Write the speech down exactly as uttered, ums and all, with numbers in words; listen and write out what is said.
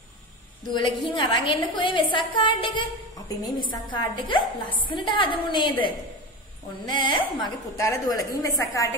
දුවලා ගිහින් අරන් එන්නකෝ ඒ වෙසක් කාඩ් එක. අපි මේ වෙසක් කාඩ් එක ලස්සනට හදමු නේද? ඔන්න මගේ පුතාලා දුවලා ගිහින් වෙසක් කාඩ්.